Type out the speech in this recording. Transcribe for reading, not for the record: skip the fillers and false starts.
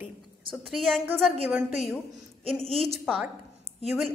So three angles are given to you in each part. You will